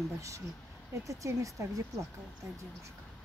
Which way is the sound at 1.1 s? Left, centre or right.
Right.